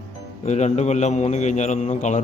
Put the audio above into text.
ഒരു 2 കൊല്ലം 3 കഴിഞ്ഞാലൊന്നും കളർ.